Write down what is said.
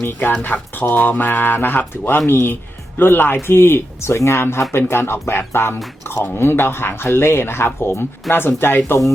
มีการถักทอมานะครับ ถือว่ามีลวดลายที่สวยงามครับ เป็นการออกแบบตามของดาวหางฮัลเล่นะครับผมน่าสนใจตรง